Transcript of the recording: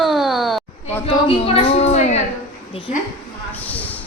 কত মোমো দেখি।